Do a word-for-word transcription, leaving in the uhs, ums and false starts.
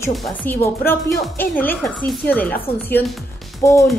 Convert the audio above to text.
Pasivo propio en el ejercicio de la función política.